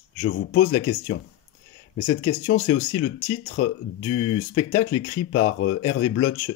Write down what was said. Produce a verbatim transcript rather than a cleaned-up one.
Je vous pose la question. Mais cette question, c'est aussi le titre du spectacle écrit par Hervé Bloch.